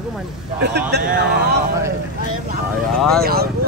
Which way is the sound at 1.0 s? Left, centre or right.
Right.